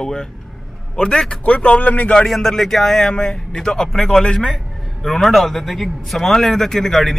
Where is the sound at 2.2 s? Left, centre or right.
Centre.